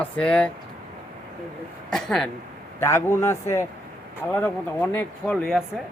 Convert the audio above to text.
আছে, ড্রাগন আছে, আল্লাহর রহমতে অনেক ফলই আছে।